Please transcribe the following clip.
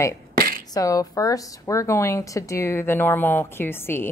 So first we're going to do the normal QC.